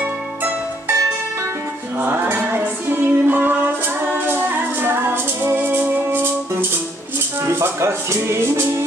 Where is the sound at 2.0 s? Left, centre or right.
Right.